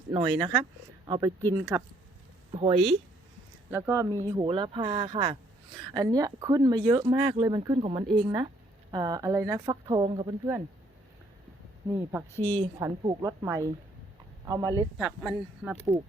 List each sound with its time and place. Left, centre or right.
0.1 s speech: centre
2.5 s speech: right
3.7 s speech: centre
11.9 s speech: centre
12.3 s a woman's voice: centre
12.8 s speech: centre
14.9 s speech: centre